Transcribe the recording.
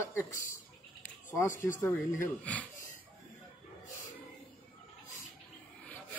X, श्वास खींचते हुए इनहेल।